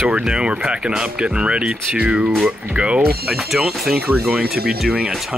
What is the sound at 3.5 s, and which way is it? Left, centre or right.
Speech, centre.